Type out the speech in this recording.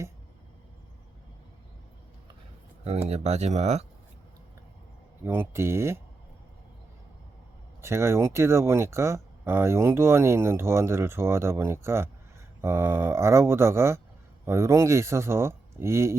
그리고 이제 마지막 용띠. 제가 용띠다 보니까 용도안이 있는 도안들을 좋아하다 보니까 알아보다가 이런 게 있어서 이